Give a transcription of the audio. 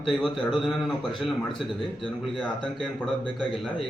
ಮತ್ತು ಇವತ್ತು 2 ದಿನ ನಾವು ಪರಿಶೀಲನೆ ಮಾಡಿಸಿದ್ದೀವಿ. ಜನಗಳಿಗೆ ಆತಂಕ ಏನು ಪಡೋದು ಬೇಕಾಗಿಲ್ಲ.